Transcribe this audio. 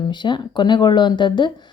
ನಿಮಿಷ, ಕೊನೆಗೊಳ್ಳುವಂಥದ್ದು.